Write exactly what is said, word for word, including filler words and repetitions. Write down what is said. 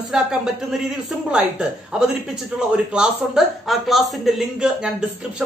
മനസ്സിലാക്കാൻ പറ്റുന്ന രീതിയിൽ സിമ്പിൾ ആയിട്ട് അവതരിപ്പിച്ചിട്ടുള്ള ഒരു ക്ലാസ് ഉണ്ട്. ആ ക്ലാസിന്റെ ലിങ്ക് ഞാൻ ഡിസ്ക്രിപ്ഷൻ